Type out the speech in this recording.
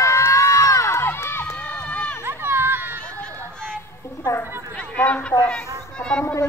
1番ファースト坂本。